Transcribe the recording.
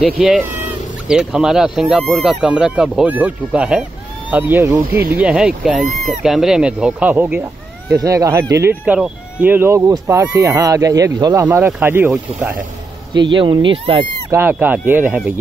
देखिए, एक हमारा सिंगापुर का कमरा का भोज हो चुका है। अब ये रोटी लिए हैं, कैमरे में धोखा हो गया, इसने कहा डिलीट करो। ये लोग उस पार से यहाँ आ गए, एक झोला हमारा खाली हो चुका है कि ये 19 तारीख कहाँ कहाँ दे रहे हैं भैया।